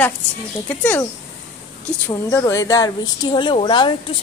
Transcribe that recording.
রাখছে, দেখেছো কি সুন্দর ওয়েদার। বৃষ্টি হলে ওরাও একটু।